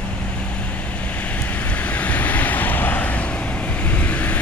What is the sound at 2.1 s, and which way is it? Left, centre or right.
Vehicle, centre.